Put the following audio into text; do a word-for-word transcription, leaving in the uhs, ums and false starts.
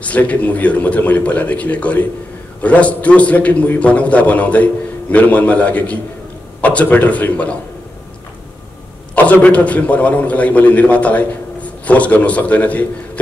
Selected मुभीहरू मात्रै मैले पहिलादेखि नै गरेँ र त्यो सिलेक्टेड मुभी बनाउँदा बनाउँदै मेरो मनमा लाग्यो कि अझ बेटर फिल्म बनाऊ। अझ बेटर फिल्म बनाउनको लागि मैले निर्मातालाई फोर्स गर्न सक्दैन थिएँ।